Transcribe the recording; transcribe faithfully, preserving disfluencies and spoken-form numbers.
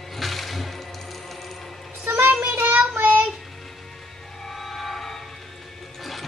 Somebody need to help me.